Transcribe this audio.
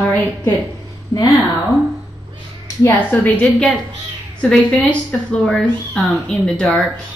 All right, good. Now, yeah, so they finished the floors in the dark.